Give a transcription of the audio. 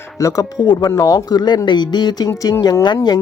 แล้วก็พูดว่าน้องคือเล่นได้ดีจริง ๆ อย่างนั้นอย่าง